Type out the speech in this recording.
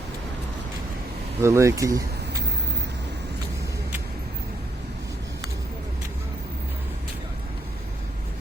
Великий.